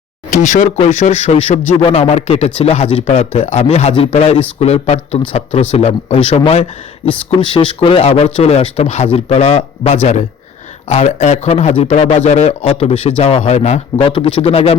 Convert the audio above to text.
কিশোর কৈশোর শৈশব জীবন আমার কেটেছিল হাজিরপাড়াতে। আমি হাজিরপাড়া স্কুলের প্রাক্তন ছাত্র ছিলাম। ওই সময় স্কুল শেষ করে আবার চলে আসতাম হাজিরপাড়া বাজারে। আর এখন হাজিরপাড়া বাজারে অত বেশি যাওয়া হয় না। গত কিছুদিন আগে।